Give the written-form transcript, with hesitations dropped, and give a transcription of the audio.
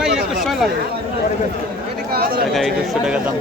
টাকা 2100 টাকা দাম।